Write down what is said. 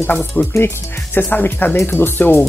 Centavos por clique, você sabe que está dentro do seu